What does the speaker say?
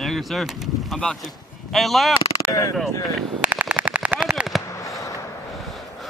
Thank you, sir. I'm about to. Hey, Lamb! Roger.